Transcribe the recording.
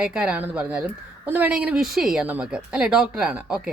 ക്കാരാണെന്ന് പറഞ്ഞാലും ഒന്ന് വേണമെങ്കിൽ ഇങ്ങനെ വിഷ് ചെയ്യാം നമുക്ക്, അല്ലേ? ഡോക്ടറാണ്, ഓക്കെ.